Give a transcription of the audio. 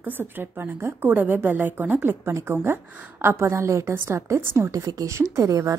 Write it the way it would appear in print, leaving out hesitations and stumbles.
Subscribe பண்ணுங்கள். கூடவே bell ஐக்கானை கிளிக் பண்ணிக்கோங்க. அப்போ தான் latest updates notification தெரிய வரும்.